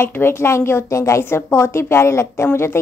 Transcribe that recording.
Light weight लहंगे होते हैं गाइस और बहुत ही प्यारे लगते हैं मुझे तो।